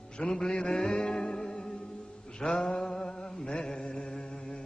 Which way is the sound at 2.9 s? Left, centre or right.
Left.